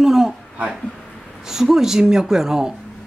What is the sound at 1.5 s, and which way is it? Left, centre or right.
A woman's voice, centre.